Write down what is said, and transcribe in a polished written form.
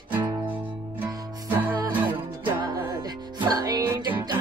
Find God, find God.